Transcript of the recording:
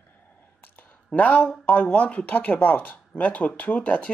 Now I want to talk about method 2, that